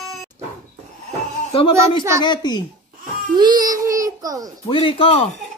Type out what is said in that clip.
¿Cómo va mi espagueti? Muy rico. Muy rico.